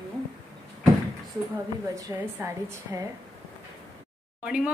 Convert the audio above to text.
सुबह भी बज रहे हैं 6:30। मॉर्निंग।